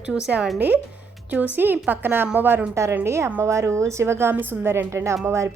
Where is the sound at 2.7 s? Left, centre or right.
Right.